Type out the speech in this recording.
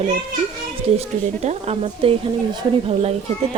আর কি রেস্টুরেন্টটা। আমার তো এখানে ভীষণই ভালো লাগে খেতে।